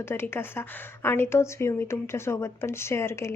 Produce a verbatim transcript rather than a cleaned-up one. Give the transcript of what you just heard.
तरी कसा, आणि तोच व्ह्यू मी तुमच्यासोबत पण शेअर केले.